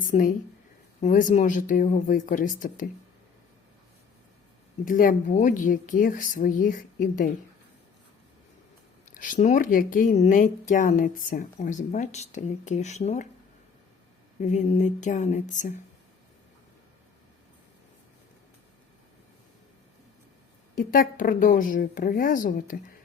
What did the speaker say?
Міцний, ви зможете його використати для будь-яких своїх ідей. Шнур, який не тянеться. Ось бачите, який шнур, він не тянеться. І так продовжую пров'язувати.